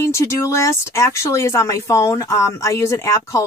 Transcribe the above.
To-do list actually is on my phone. I use an app called